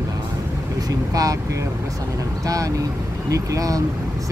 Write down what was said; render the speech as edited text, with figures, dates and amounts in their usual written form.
Eugene Tucker, Reza Negarestani, Nick Land,